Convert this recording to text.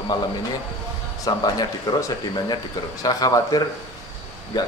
Malam ini sampahnya dikeruk, sedimennya dikeruk. Saya khawatir nggak.